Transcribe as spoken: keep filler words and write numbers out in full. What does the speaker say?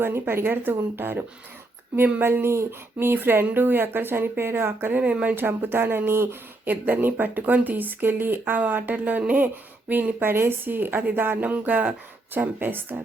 అని పరిగెడుతూ ఉంటారు. మిమ్మల్ని మీ ఫ్రెండు ఎక్కడ చనిపోయారో అక్కడే మిమ్మల్ని చంపుతానని ఇద్దరిని పట్టుకొని తీసుకెళ్ళి ఆ వాటర్లోనే వీడిని పడేసి అతి దారుణంగా చంపేస్తారు.